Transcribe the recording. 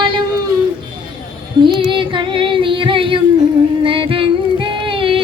മിഴികൾ നിറയുന്നതെന്തേ?